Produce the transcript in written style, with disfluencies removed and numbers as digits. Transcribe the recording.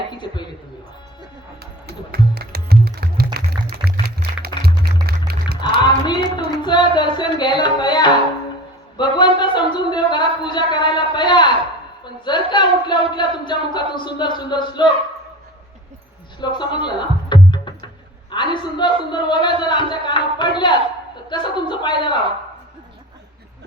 लायकीचे पहिले तुम्ही व्हा. आम्ही तुमचं दर्शन घ्यायला तयार, भगवंत समजून देव घरात पूजा करायला तयार, पण जर का उठल्या उठल्या तुमच्या मुखातून सुंदर सुंदर श्लोक, श्लोक समजलं ना, आणि सुंदर सुंदर ओव्या जर आमच्या कानात पडल्याच तर कसं तुमचं पाय धरावा?